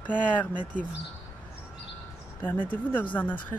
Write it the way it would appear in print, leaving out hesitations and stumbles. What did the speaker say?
Permettez-vous. Permettez-vous de vous en offrir.